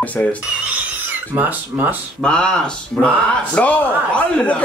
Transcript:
Es esto. Más, más. Más. Bro. Más. Bro. ¡Hala!